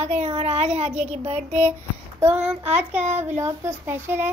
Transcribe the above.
आ गए हैं और आज है हादिया की बर्थडे। तो हम आज का व्लॉग तो स्पेशल है।